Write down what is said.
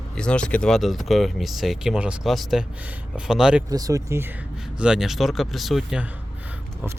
І знову ж таки два додаткових місця, які можна скласти. Фонарик присутній, задня шторка присутня.